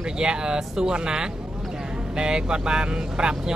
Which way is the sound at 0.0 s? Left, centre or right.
Centre.